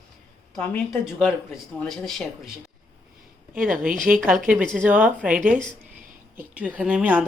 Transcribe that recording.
তো আমি একটা জোগাড় করেছি, তোমাদের সাথে শেয়ার করি সেটা। এই দেখো, এই সেই কালকে বেঁচে যাওয়া ফ্রাইড রাইস, একটু এখানে আমি আদা।